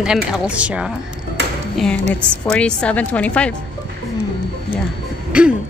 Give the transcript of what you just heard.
Ml siya. And it's 47.25. Yeah.